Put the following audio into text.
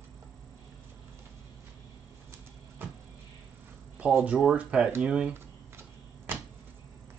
Paul George, Pat Ewing.